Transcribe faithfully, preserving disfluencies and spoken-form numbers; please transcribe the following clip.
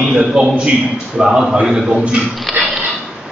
音的工具，对吧？然后调音的工具。